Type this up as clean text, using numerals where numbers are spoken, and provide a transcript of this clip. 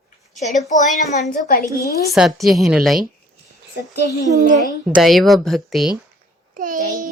చెడిపోయిన మనసు కలిగి, సత్యహీనులై, సత్యహీనులై, దైవభక్తి.